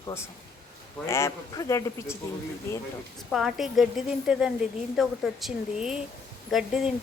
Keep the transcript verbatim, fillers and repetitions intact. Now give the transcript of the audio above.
కోసం. ఎప్పుడు గడ్డి పిచ్చి దీనికి. దేంతో స్పాటి గడ్డి తింటదండి. దీంతో ఒకటి వచ్చింది గడ్డి తింటే.